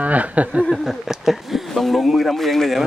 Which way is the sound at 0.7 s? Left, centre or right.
Centre.